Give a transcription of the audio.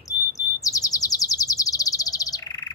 (no speech)